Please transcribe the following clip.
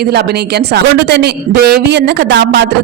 ഇതിൽ അഭിനയിക്കാൻ സാധിക്കും. അതുകൊണ്ട് തന്നെ ദേവി എന്ന കഥാപാത്രത്തെ.